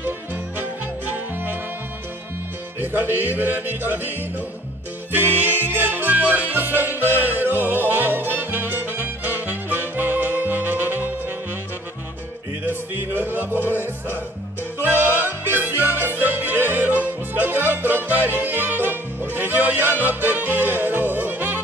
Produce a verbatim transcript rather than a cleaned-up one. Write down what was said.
Deja libre mi camino, sigue tú por tu sendero. Mi destino es la pobreza, tu ambición es el dinero. Búscate otro cariñito, porque yo ya no te quiero.